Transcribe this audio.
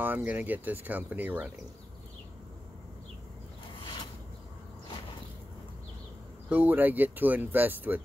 I'm going to get this company running. Who would I get to invest with?